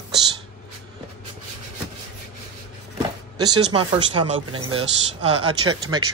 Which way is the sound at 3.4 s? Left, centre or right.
Centre.